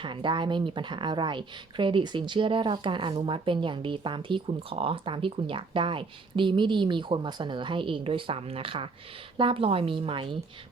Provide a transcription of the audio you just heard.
หารได้ไม่มีปัญหาอะไร เครดิตสินเชื่อได้รับการอนุมัติเป็นอย่างดีตามที่คุณขอตามที่คุณอยากได้ ดีไม่ดีมีคนมาเสนอให้เองด้วยซ้ำนะคะ ลาภลอยมีไหม